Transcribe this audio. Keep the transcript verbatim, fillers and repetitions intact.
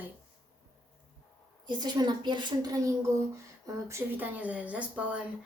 Jesteśmy na pierwszym treningu, mamy przywitanie ze zespołem.